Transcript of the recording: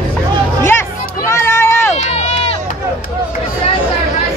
Yes! Come on, Io!